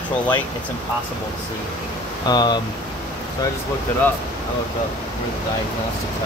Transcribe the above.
Light, it's impossible to see. So I just looked it up. I looked up where the diagnostics.